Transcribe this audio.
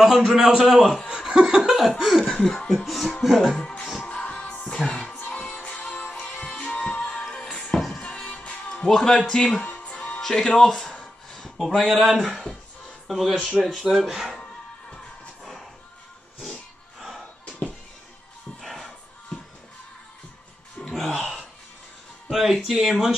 100 miles an hour. Walk about, team. Shake it off. We'll bring it in and we'll get stretched out. Right, team, once